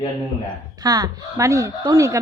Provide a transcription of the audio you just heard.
ดือนหนึ่งแหละ ค่ะ มานี่ตรงนี้ก็